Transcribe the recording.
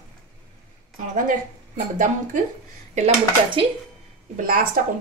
அவ்வளோதாங்க, நம்ம தம்முக்கு எல்லாம் முடிச்சாச்சு. இப்போ லாஸ்ட்டாக கொஞ்சம்.